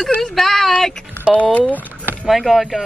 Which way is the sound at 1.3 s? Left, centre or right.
Right.